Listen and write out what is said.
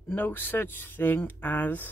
No such thing as.